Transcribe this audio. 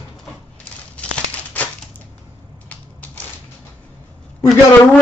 We've got a